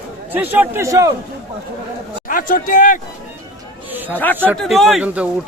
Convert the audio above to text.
6600, 67 1, 67 পর্যন্ত।